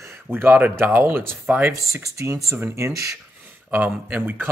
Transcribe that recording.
We got a dowel. It's 5/16 of an inch, and we cut.